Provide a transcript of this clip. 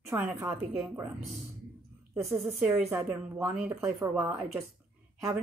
Trying to copy Game Grumps. This is a series I've been wanting to play for a while. I just haven't.